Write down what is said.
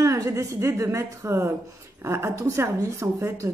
J'ai décidé de mettre à ton service en fait.